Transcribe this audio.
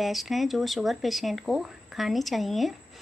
Best हैं जो sugar patient को खानी चाहिए।